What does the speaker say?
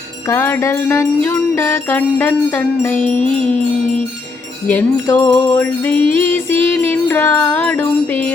கடல் நஞ்சுண்ட கண்டன் தன்னை என் தோள் வீசி நின்றாடும்.